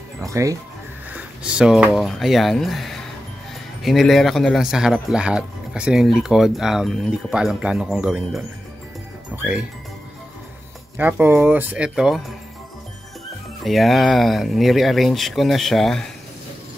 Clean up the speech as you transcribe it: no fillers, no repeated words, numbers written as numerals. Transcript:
Okay? So, ayan. Hinilera ko na lang sa harap lahat kasi yung likod, hindi ko pa alam plano kong gawin doon. Okay? Tapos, ito. Ayan, nire-arrange ko na siya.